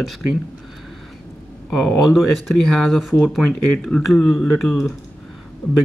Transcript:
Touchscreen. Although S3 has a 4.8, little bigger.